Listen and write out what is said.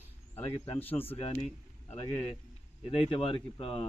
అలాగే పెన్షన్స్ కానీ, అలాగే ఏదైతే వారికి